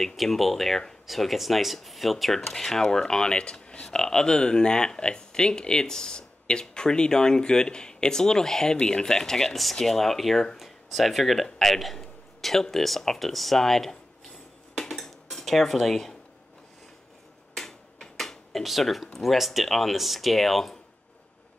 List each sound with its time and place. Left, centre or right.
0.0 s speech: centre; by 3.9 s left
3.9 s speech: centre
14.8 s cutlery: centre
17.6 s a sound: centre
19.1 s speech: centre